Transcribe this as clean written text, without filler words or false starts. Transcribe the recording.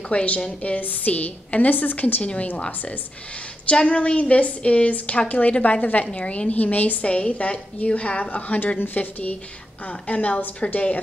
Equation is C, and this is continuing losses. Generally, this is calculated by the veterinarian. He may say that you have 150 mLs per day of